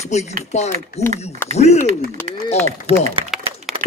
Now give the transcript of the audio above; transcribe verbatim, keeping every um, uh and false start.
Where you find who you really are from.